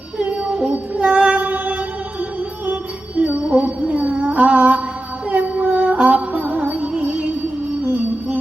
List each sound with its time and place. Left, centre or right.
0.2 s music: right
3.2 s female singing: right
5.3 s music: right